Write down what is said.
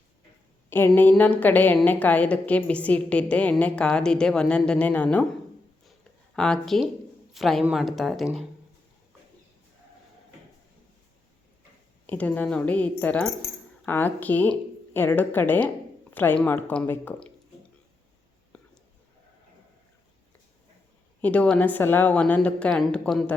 ಎಣ್ಣೆ ಇನ್ನೊಂದು ಕಡೆ ಎಣ್ಣೆ ಕಾಯೋದಕ್ಕೆ ಬಿಸಿ ಇಟ್ಟಿದ್ದೆ. ಎಣ್ಣೆ ಕಾದಿದೆ, ಒಂದೊಂದನ್ನೇ ನಾನು ಹಾಕಿ ಫ್ರೈ ಮಾಡ್ತಾಯಿದ್ದೀನಿ. ಇದನ್ನು ನೋಡಿ ಈ ಥರ ಹಾಕಿ ಎರಡು ಕಡೆ ಫ್ರೈ ಮಾಡ್ಕೊಬೇಕು. ಇದು ಒಂದೊಂದು ಸಲ ಒಂದೊಂದಕ್ಕೆ ಅಂಟ್ಕೊತ.